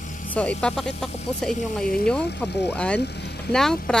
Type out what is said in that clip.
So, ipapakita ko po sa inyo ngayon yung kabuuan ng